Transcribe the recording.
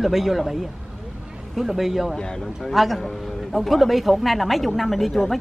Là bi vô là bị à. Chú là bi vô à. Chú là bi thuộc nay là mấy chục năm mình đi chùa mấy.